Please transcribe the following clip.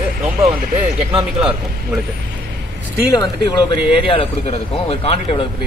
ரொம்ப வந்துட்டு எக்கனாமிக்கலாக இருக்கும் உங்களுக்கு. ஸ்டீலை வந்துட்டு இவ்வளோ பெரிய ஏரியாவில் கொடுக்கறதுக்கும் ஒரு கான்கிரீட் இவ்வளோ பெரிய